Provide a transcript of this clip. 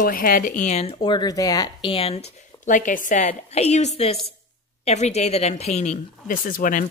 Go ahead and order that. And like I said, I use this every day that I'm painting. This is what I'm